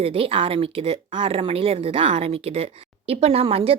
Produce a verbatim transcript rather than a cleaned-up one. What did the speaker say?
ஆரம்பிக்குது. ஆறரை மணிலேருந்து தான் ஆரம்பிக்குது. இப்போ நான் மஞ்சள்.